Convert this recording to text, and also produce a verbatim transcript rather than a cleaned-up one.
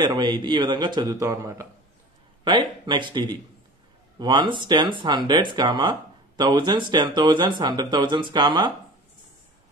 ఇరవై ఐదు ఈ విధంగా చదువుతాం అనమాట. రైట్, నెక్స్ట్ ఇది ones, tens, hundreds comma thousands, ten thousands, hundred thousands comma.